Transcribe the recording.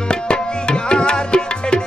کدی یار نہیں چھڈ۔